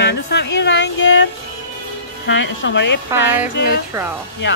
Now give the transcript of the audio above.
من دوستم این رنگ شماره 5 neutral.